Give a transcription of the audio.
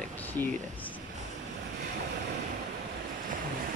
The cutest.